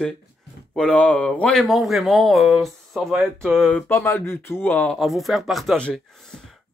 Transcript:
Voilà, vraiment, vraiment, ça va être pas mal du tout à vous faire partager.